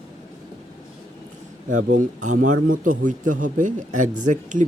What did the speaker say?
এবং আমার মতো হইতে হবে এক্স্যাক্টলি।